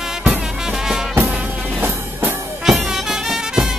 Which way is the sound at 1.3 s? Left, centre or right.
Right.